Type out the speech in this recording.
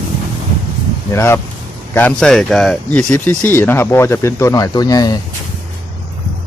นี่นะครับ การใส่กับ20ซีซีนะครับบ่ว่าจะเป็นตัวหน่อยตัวใหญ่